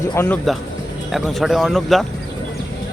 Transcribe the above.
অর্ণবদা এখন শটে, অর্ণবদা।